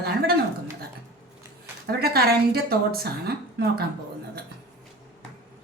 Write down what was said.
അതാണ് ഇവിടെ നോക്കുന്നത്. അവരുടെ കറൻറ്റ് തോട്ട്സ് ആണ് നോക്കാൻ പോകുന്നത്.